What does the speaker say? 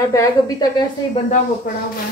Bag अभी तक ऐसे ही बंधा हुआ पड़ा हुआ है।